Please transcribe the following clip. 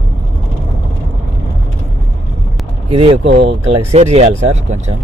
ఇది ఒక షేర్ చేయాలి సార్ కొంచెం.